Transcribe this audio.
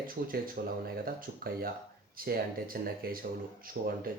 చూ చే చోలా ఉన్నాయి కదా, చుక్కయ్య. చే అంటే చెన్నకేశవులు, చో అంటే.